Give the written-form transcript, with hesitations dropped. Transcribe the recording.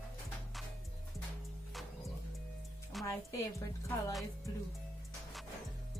My favorite color is blue.